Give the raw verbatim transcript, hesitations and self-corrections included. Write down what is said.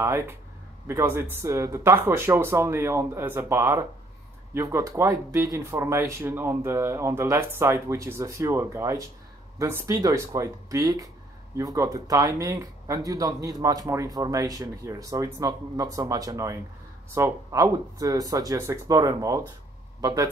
Like, because it's uh, the tacho shows only on as a bar. You've got quite big information on the on the left side, which is a fuel gauge. Then speedo is quite big. You've got the timing, and you don't need much more information here, so it's not not so much annoying. So I would uh, suggest Explorer mode, but that's